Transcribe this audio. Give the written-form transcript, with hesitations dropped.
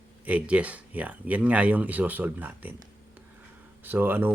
Edges. Yan. Yan nga yung isosolve natin. So, ano